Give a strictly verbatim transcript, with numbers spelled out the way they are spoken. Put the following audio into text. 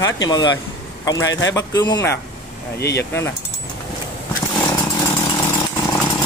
Hết nha mọi người, không thay thế bất cứ món nào. À, dây giật đó nè.